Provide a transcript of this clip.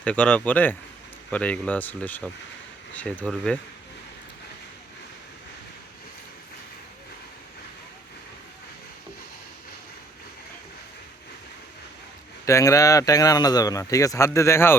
সে করার পরে পরে এগুলো আসলে সব সে ধরবে। ট্যাংরা ট্যাংরা আনা যাবে না, ঠিক আছে? হাত দিয়ে দেখাও।